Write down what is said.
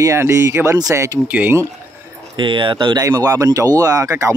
Đi cái bến xe trung chuyển. Thì từ đây mà qua bên chỗ cái cổng.